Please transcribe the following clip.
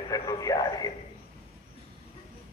Ferroviarie.